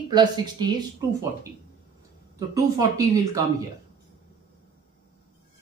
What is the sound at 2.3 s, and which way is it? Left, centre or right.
Speech, centre.